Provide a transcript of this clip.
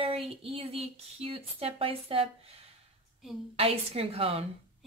Very easy, cute, step-by-step ice cream cone.